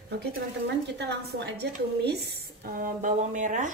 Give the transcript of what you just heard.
Oke teman-teman, kita langsung aja tumis bawang merah.